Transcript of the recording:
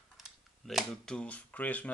Lego Tools for Christmas.